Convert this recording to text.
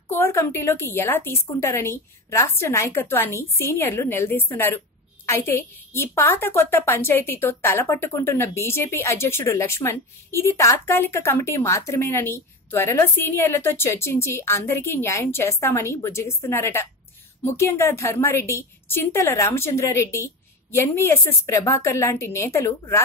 Core కమిటీలోకి ఎలా తీసుకుంటారని రాష్ట్ర నాయకత్వాన్ని సీనియర్లు నిలదీస్తున్నారు. అయితే ఈ పాత కొత్త పంచాయతీతో తలపట్టుకుంటున్న బీజేపీ అధ్యక్షుడు లక్ష్మణ్ ఇది తాత్కాలిక కమిటీ మాత్రమేనని, త్వరలో సీనియర్లతో చర్చించి అందరికీ న్యాయం చేస్తామని బుజ్జగిస్తున్నారట. ముఖ్యంగా ధర్మారెడ్డి, చింతల రామచంద్రారెడ్డి, ఎన్వీఎస్ఎస్ ప్రభాకర్ లాంటి నేతలు.